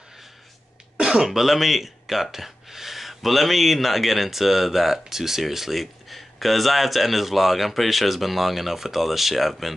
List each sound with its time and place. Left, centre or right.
0.9 s throat clearing: centre
1.2 s speech: centre